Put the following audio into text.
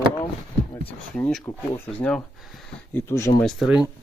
Оцю всю ніжку, колесо зняв. І тут же майстри.